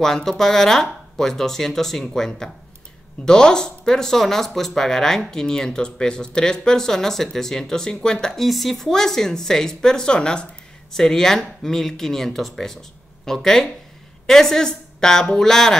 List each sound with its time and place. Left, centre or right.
0.0 s speech: centre